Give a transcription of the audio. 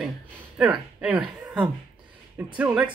Anyway, until next